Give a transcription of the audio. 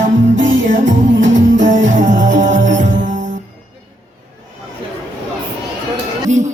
അമ്പിയ മുമ്പയാ.